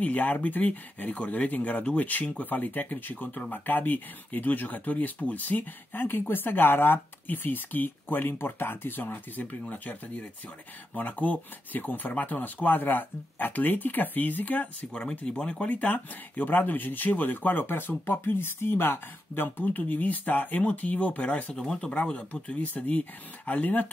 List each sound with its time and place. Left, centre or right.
0.0 s speech: left
9.0 s speech: left
14.9 s speech: centre
21.5 s speech: centre
22.5 s speech: left